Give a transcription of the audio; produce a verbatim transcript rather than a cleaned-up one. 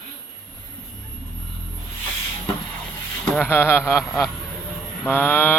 มา